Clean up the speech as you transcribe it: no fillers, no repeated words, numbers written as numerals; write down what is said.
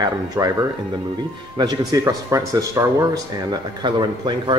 Adam Driver in the movie. And as you can see across the front, it says Star Wars and a Kylo Ren playing card.